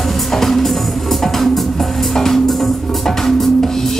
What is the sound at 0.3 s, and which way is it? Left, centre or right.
Music, centre.